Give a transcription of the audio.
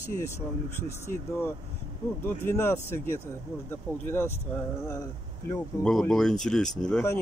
Здесь ловлю к 6 до, ну, до 12 где-то, может, до 11:30. Клев было интереснее, да?